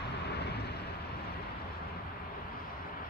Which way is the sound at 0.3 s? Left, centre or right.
Left.